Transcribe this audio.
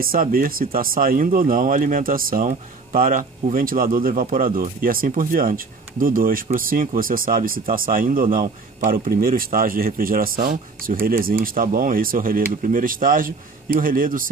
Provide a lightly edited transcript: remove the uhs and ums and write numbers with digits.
Saber se está saindo ou não a alimentação para o ventilador do evaporador e assim por diante. Do 2 para o 5, você sabe se está saindo ou não para o primeiro estágio de refrigeração, se o relézinho está bom, esse é o relé do primeiro estágio, e o relé do